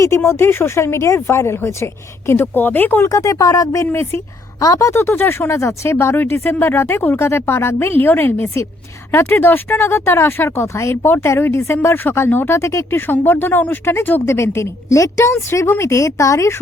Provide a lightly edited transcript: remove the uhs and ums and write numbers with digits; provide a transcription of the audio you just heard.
ইতিমধ্যেই সোশ্যাল মিডিয়ায় ভাইরাল হয়েছে। কিন্তু কবে কলকাতায় পা রাখবেন মেসি? আপাতত যা শোনা যাচ্ছে, 12ই ডিসেম্বর রাতে কলকাতায় পা রাখবেন লিওনেল মেসি। রাত্রি 10টা নাগাদ তার আসার কথা। এরপর 13ই ডিসেম্বর সকাল 9টা থেকে একটি সংবর্ধনা অনুষ্ঠানে যোগ দেবেন তিনি। লেকটাউন শ্রীভূমিতে তারই।